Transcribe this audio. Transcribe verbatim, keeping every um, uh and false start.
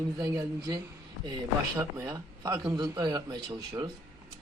Elimizden geldiğince e, başlatmaya, farkındalıklar yaratmaya çalışıyoruz.